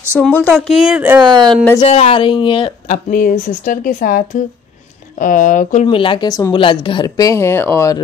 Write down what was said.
सुम्बुल तौकीर नज़र आ रही हैं अपनी सिस्टर के साथ। कुल मिला के सुम्बुल आज घर पे हैं और।